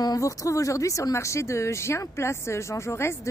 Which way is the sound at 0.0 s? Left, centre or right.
Left.